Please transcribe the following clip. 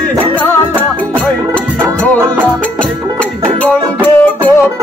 নালা, ছয়টি খোলা, একটি বন্ধ।